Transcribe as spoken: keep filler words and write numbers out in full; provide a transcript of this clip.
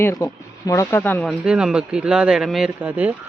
இருக்கும். முடக்கத்தான் வந்து நமக்கு இல்லாத இடமே இருக்காது.